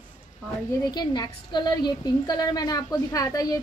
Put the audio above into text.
और ये देखिए नेक्स्ट कलर, ये पिंक कलर मैंने आपको दिखाया था, ये।